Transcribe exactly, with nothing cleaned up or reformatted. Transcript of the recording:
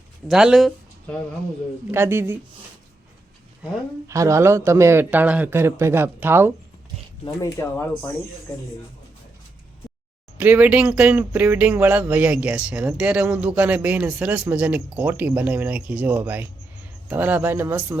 ચાલુ કા દીદી? હારું હાલો, તમે ટાણા ઘરે ભેગા થાવ, અમે ત્યાં વાળું પાણી કરી લેવી. પ્રીવેડિંગ કરીને પ્રીવેડિંગ વાળા વયા ગયા છે અને અત્યારે હું દુકાને બેસીને સરસ મજાની કોટી બનાવી નાખી. જુઓ ભાઈ, તમારા ભાઈને મસ્ત.